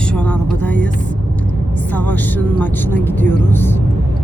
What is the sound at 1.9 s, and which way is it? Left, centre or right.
Speech, centre.